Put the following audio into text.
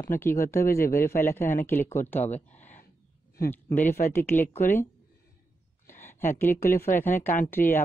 আপনার কী করতে হবে যে ভেরিফাই লেখা এখানে ক্লিক করতে হবে। ভেরিফাইতে ক্লিক করি। হ্যাঁ, ক্লিক করলে পর এখানে কান্ট্রি।